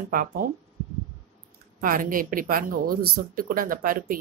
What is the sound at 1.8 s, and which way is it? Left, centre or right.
A woman's voice, right.